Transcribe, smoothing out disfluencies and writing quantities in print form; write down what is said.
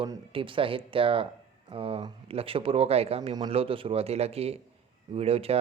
दोन टिप्स आहेत, त्या लक्षपूर्वक ऐका. मी म्हणलो होतो सुरुवातीला की व्हिडिओच्या.